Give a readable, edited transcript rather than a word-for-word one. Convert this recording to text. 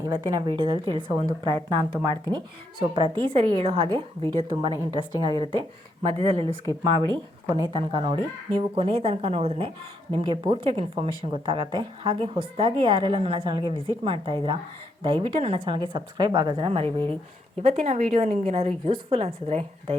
ಇವತ್ತಿನ ವೀಡಿಯೋದಲ್ಲಿ ತಿಳಿಸೋ ಒಂದು ಪ್ರಯತ್ನ ಅಂತೂ ಮಾಡ್ತೀನಿ. ಸೊ ಪ್ರತಿ ಸರಿ ಹೇಳೋ ಹಾಗೆ ವಿಡಿಯೋ ತುಂಬಾ ಇಂಟ್ರೆಸ್ಟಿಂಗ್ ಆಗಿರುತ್ತೆ. ಮಧ್ಯದಲ್ಲೆಲ್ಲೂ ಸ್ಕಿಪ್ ಮಾಡಬೇಡಿ, ಕೊನೆ ತನಕ ನೋಡಿ. ನೀವು ಕೊನೆ ತನಕ ನೋಡಿದ್ರೆ ನಿಮಗೆ ಪೂರ್ತಿಯಾಗಿ ಇನ್ಫಾರ್ಮೇಷನ್ ಗೊತ್ತಾಗುತ್ತೆ. ಹಾಗೆ ಹೊಸದಾಗಿ ಯಾರೆಲ್ಲ ನನ್ನ ಚಾನಲ್ಗೆ ವಿಸಿಟ್ ಮಾಡ್ತಾ ಇದ್ದೀರಾ, ದಯವಿಟ್ಟು ನನ್ನ ಚಾನಲ್ಗೆ ಸಬ್ಸ್ಕ್ರೈಬ್ ಆಗೋದನ್ನು ಮರಿಬೇಡಿ. ಇವತ್ತಿನ ವಿಡಿಯೋ ನಿಮಗೇನಾದ್ರು ಯೂಸ್ಫುಲ್ ಅನಿಸಿದ್ರೆ.